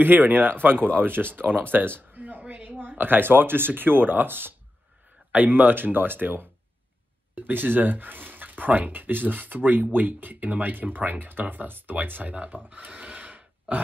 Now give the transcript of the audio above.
You hear any of that phone call that I was just on upstairs? Not really, why? Okay, so I've just secured us a merchandise deal. This is a prank. This is a 3-week in the making prank. I don't know if that's the way to say that, but...